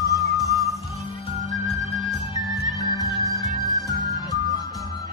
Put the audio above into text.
(no speech)